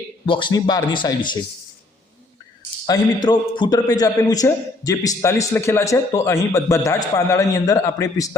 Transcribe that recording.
બોક્સની બહારની સાઈડ છે. અહીં મિત્રો, ફૂટર પેજ આપેલું છે, જે 45 લખેલા છે. તો અહીં બધા જ પાંદડાની અંદર આપણે 45.